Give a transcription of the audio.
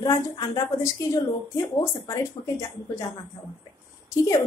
आंध्र प्रदेश के जो लोग थे वो सेपरेट होके उनको जाना था वहाँ पे, ठीक है।